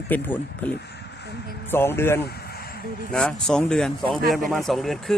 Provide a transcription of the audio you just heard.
เป็นผลผลิต 2 เดือนนะ 2 เดือน 2 เดือนประมาณ2 เดือนครึ่ง